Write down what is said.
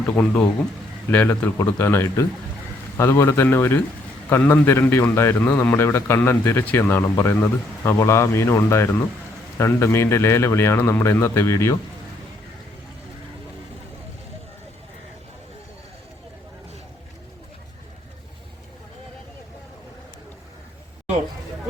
കൊണ്ടുപോകും ലേലത്തിൽ കൊടുക്കാനായിട്ട്. അതുപോലെ തന്നെ ഒരു കണ്ണൻ തിരണ്ടി ഉണ്ടായിരുന്നു. നമ്മുടെ ഇവിടെ കണ്ണൻ തിരച്ചി എന്നാണ് പറയുന്നത്. അപ്പോൾ ആ മീനും ഉണ്ടായിരുന്നു. രണ്ട് മീനിന്റെ ലേലവിളിയാണ് നമ്മുടെ ഇന്നത്തെ വീഡിയോ.